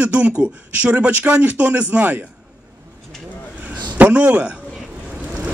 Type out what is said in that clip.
Думку, що Рибачка ніхто не знає. Панове,